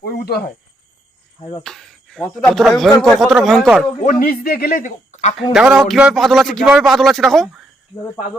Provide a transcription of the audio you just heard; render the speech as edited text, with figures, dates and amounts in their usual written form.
ওই উদয় হয়। কতটা ভয়ঙ্কর, কতটা ভয়ঙ্কর। ও নিচ দিয়ে গেলে আক্রমণ। দেখো দেখো কিভাবে পা দোলাচ্ছে, কিভাবে পা দোলাচ্ছে দেখো। কিভাবে পা।